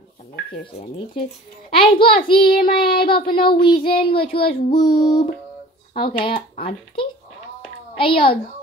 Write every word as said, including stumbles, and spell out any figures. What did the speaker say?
Seriously, I need to. A plus E in my eyeball for no reason, which was woob. Okay, I think. Hey yo.